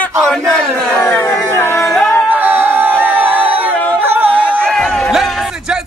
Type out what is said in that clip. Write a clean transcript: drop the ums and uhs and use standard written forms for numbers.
Ladies and gentlemen.